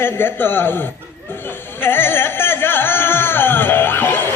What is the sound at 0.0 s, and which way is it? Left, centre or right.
Speech, left.